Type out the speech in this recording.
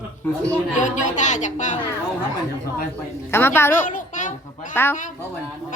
โยนโยนตาจากเป้า เข้ามาเป่าลูก เป่า เป่า เป่า